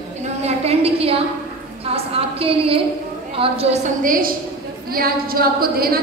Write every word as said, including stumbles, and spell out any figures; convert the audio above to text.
इन्होंने अटेंड किया खास आपके लिए, और जो संदेश या जो आपको देना।